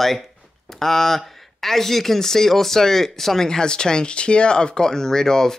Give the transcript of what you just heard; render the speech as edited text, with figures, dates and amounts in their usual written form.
As you can see, also, something has changed here. I've gotten rid of